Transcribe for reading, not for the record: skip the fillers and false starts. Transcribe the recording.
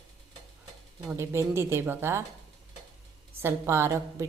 ನೋಡಿ, ಬೆಂದಿದೆ. ಇವಾಗ ಸ್ವಲ್ಪ ಆರೋಕೆ.